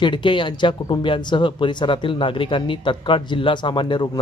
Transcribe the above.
शेडके यांच्या कुटुंबियांसह परिसरातील नागरिकांनी तत्काळ जिल्हा सामान्य रुग्णालयात.